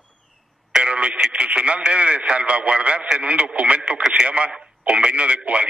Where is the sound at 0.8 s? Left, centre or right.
Right.